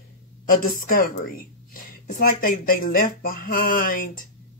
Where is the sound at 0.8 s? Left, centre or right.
Left.